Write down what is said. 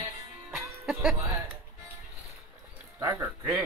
That's a king.